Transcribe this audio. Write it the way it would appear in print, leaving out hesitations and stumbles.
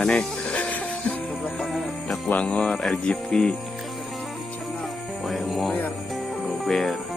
Aneh. Dak Bangor, RGP, WMO, Gober.